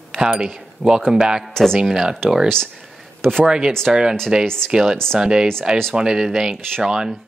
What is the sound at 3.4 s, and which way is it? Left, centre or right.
Speech, centre.